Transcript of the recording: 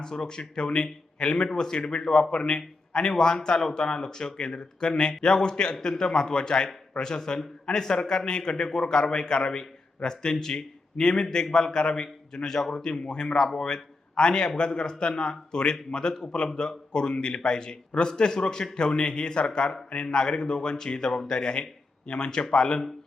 सुरक्षित ठेवणे, हेल्मेट व सीटबेल्ट वापरणे आणि वाहन चालवताना लक्ष केंद्रित करणे या गोष्टी अत्यंत महत्त्वाच्या आहेत. प्रशासन आणि सरकारने ही कटेकोर कारवाई करावी, रस्त्यांची नियमित देखभाल करावी, जनजागृती मोहीम राबवावेत आणि अपघातग्रस्तांना त्वरित मदत उपलब्ध करून दिली पाहिजे. रस्ते सुरक्षित ठेवणे ही सरकार आणि नागरिक दोघांचीही जबाबदारी आहे. नियमांचे पालन.